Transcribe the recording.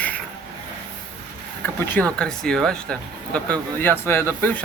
Капучино красиве, бачите? Допив, я своє допив.